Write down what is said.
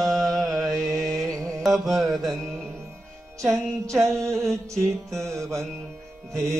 बदन चंचल चितवन।